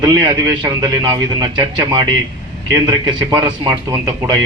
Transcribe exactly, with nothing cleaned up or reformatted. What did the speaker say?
ಮೊದಲನೇ ಅಧಿವೇಶನದಲ್ಲಿ ನಾವು ಇದನ್ನು ಚರ್ಚೆ ಮಾಡಿ ಕೇಂದ್ರಕ್ಕೆ ಶಿಫಾರಸು ಮಾಡ್ತೀವಂತ ಕೂಡ.